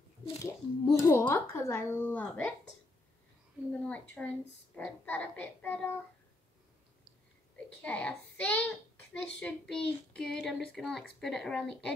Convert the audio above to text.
I'm gonna get more because I love it. I'm gonna like try and spread that a bit better. Okay, I think this should be good. I'm just gonna like spread it around the edge.